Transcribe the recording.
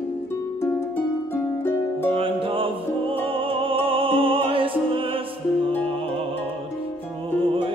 And a voiceless loud through.